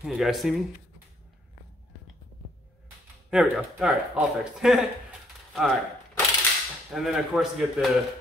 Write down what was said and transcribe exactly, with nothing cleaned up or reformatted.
Can you guys see me? There we go. All right, all fixed. All right. And then of course you get the